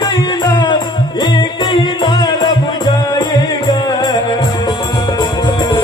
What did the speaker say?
ही नाम, एक ही नारा बुझाएगा.